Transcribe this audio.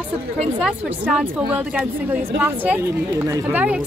Princess, which stands for World Against Single-Use Plastic. I'm very